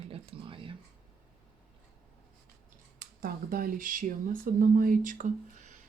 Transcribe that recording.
Вигляд має. Так, далі ще у нас одна маєчка.